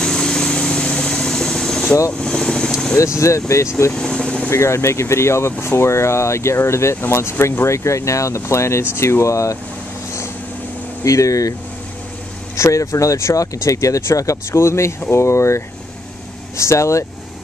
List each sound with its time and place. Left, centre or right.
0.0 s vehicle: centre
3.2 s speech: left
3.9 s vehicle: centre
4.5 s speech: left
8.4 s speech: left
11.1 s speech: left
12.5 s speech: left
16.5 s speech: left